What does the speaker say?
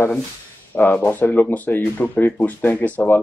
बहुत सारे लोग मुझसे यूट्यूब पे भी पूछते हैं कि सवाल।